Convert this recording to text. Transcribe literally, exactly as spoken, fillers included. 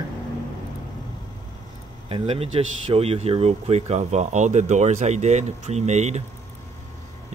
And let me just show you here real quick of uh, all the doors I did pre-made.